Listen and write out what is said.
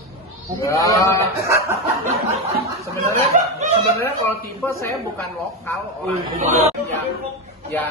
Ya. Sebenarnya kalau tipe saya bukan lokal orang ya.